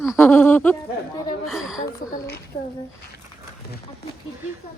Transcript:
সকাল সকাল উঠতে হবে।